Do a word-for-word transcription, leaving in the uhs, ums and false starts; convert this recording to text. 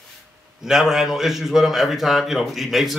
Never had no issues with him. Every time, you know, he makes